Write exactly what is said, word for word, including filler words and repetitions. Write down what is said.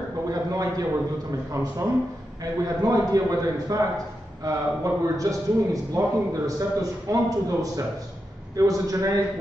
But we had no idea where glutamate comes from, and we had no idea whether, in fact, uh, what we were just doing is blocking the receptors onto those cells. It was a generic